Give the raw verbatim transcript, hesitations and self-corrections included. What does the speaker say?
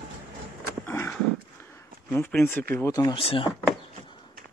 Ну, в принципе, вот она вся.